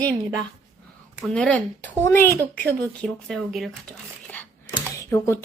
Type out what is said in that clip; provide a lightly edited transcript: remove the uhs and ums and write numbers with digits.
입니다. 오늘은 토네이도 큐브 기록 세우기를 가져왔습니다. 요거.